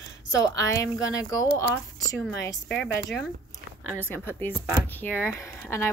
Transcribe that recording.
So I am gonna go off to my spare bedroom. I'm just gonna put these back here, and I